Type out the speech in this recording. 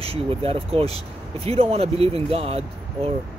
Issue with that. Of course, if you don't want to believe in God or